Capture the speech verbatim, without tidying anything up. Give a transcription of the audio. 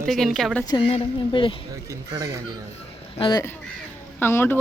എനിക്ക് അവിടെ ചെന്നിറങ്ങിയപ്പോഴേ കിൻഫ്രയുടെ ക്യാൻറ്റീനാണ്. അതെ, അങ്ങോട്ട്.